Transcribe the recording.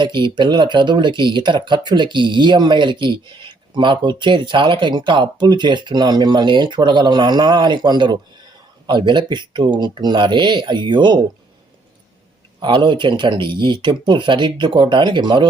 పిల్లల చదువులకి, ఇతర ఖర్చులకి, ఈఎంఐలకి మాకు వచ్చేది చాలక ఇంకా అప్పులు చేస్తున్నాం, మిమ్మల్ని ఏం చూడగలం నాన్నా అని కొందరు విలపిస్తూ ఉంటున్నారే. అయ్యో, ఆలోచించండి. ఈ స్టెప్పు సరిదిద్దుకోవటానికి మరో